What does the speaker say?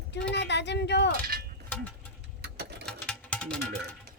준아, 나 좀 줘. 너무래.